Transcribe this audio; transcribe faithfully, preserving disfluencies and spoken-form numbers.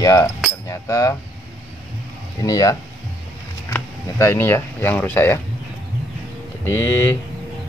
Ya, ternyata ini ya. Ternyata ini ya yang rusak ya. Jadi.